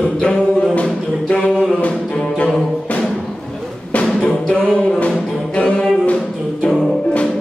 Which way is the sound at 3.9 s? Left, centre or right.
Left.